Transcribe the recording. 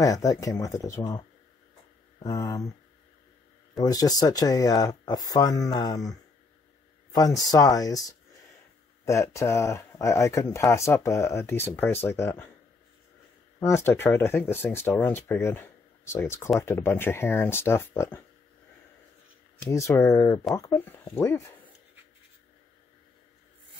Yeah, that came with it as well. It was just such a fun size that I couldn't pass up a decent price like that. Last I tried, I think this thing still runs pretty good. Looks like it's collected a bunch of hair and stuff, but these were Bachmann, I believe.